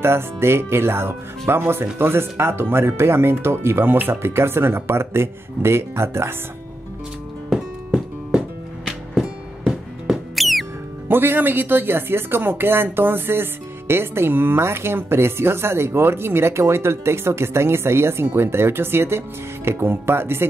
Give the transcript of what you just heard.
De helado. Vamos entonces a tomar el pegamento y vamos a aplicárselo en la parte de atrás. Muy bien, amiguitos, y así es como queda entonces esta imagen preciosa de Gorky. Mira qué bonito el texto que está en Isaías 58:7, que dice: